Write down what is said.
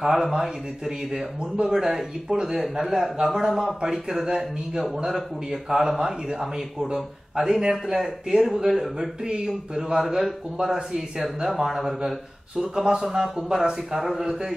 காலமா இது தெரியுது. முன்பை விட இப்பொழுது நல்ல கவனமா படிக்கிறத நீங்க உணரக்கூடிய காலமா இது அமையக்கூடும். அதே நேரத்துல தேர்வுகள் வெற்றியையும் பெறுவார்கள் கும்பராசியை சேர்ந்த மாணவர்கள். சுருக்கமா சொன்னா கும்பராசிக்காரர்களுக்கு